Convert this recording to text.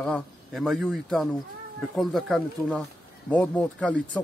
הם היו איתנו בכל דקה נתונה, מאוד מאוד קל ליצוק.